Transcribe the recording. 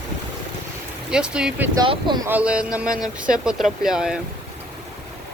Я стою під дахом, але на мене все потрапляє.